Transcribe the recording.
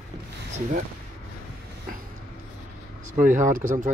See that? It's very hard because I'm trying.